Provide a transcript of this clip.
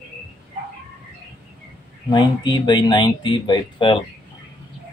90 by 90 by 12.